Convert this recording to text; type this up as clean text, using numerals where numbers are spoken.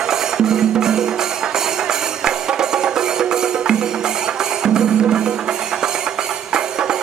(no speech)